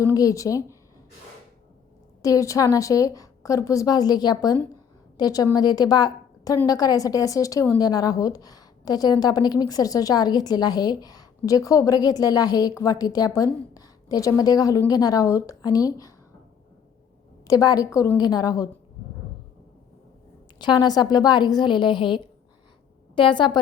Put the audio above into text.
घ्यायचे. तीळ छान असे खरपूस भाजले की आपण त्याच्यामध्ये ते थंड करायसाठी असेच ठेवून देणार आहोत. त्याच्यानंतर आपण एक मिक्सरचं जार घेतलेलं आहे. जे खोबरं घेतलेलं आहे एक वाटी, ते आपण त्याच्यामध्ये घालून घेणार आहोत आणि ते बारीक करून घेणार आहोत. छान असं आपलं बारीक झालेलं आहे. त्याच आपण.